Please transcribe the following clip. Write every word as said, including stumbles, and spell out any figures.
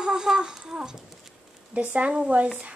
The sun was